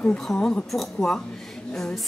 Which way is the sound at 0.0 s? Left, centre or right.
Centre.